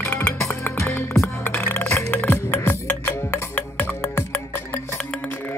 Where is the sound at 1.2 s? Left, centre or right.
Left.